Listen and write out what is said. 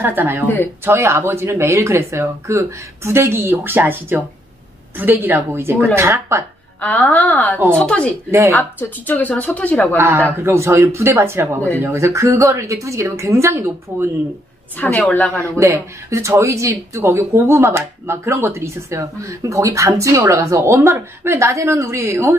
살았잖아요. 네. 저희 아버지는 매일 그랬어요. 그 부대기 혹시 아시죠? 부대기라고 이제 그 몰라요. 다락밭. 아, 소토지. 네. 앞, 저 뒤쪽에서는 소토지라고 합니다. 아, 그리고 저희는 부대밭이라고 하거든요. 그래서 그거를 이렇게 두지게 되면 굉장히 높은 산에 올라가는군요. 네. 그래서 저희 집도 거기 고구마 밭, 막 그런 것들이 있었어요. 그럼 거기 밤중에 올라가서 엄마를, 왜 낮에는 우리,